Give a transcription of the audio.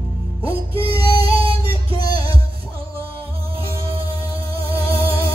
O que ele quer falar?